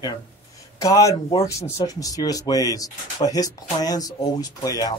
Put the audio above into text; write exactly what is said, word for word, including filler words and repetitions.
Him. God works in such mysterious ways, but His plans always play out.